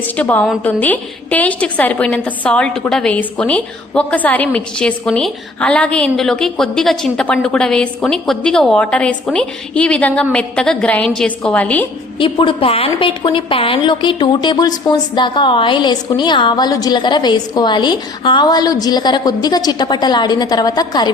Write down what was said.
బాగుంటుంది. టేస్ట్కి సరిపోయినంత సాల్ట్ కూడా వేసుకుని ఒక్కసారి మిక్స్ చేసుకుని, అలాగే ఇందులోకి కొద్దిగా చింతపండు కూడా వేసుకుని కొద్దిగా వాటర్ వేసుకుని ఈ విధంగా మెత్తగా గ్రైండ్ చేసుకోవాలి. ఇప్పుడు ప్యాన్ పెట్టుకుని ప్యాన్లోకి 2 టేబుల్ స్పూన్స్ దాకా ఆయిల్ వేసుకుని ఆవాలు జీలకర్ర వేసుకోవాలి. ఆవాలు జీలకర్ర కొద్దిగా చిట్టపట్టలాడిన తర్వాత.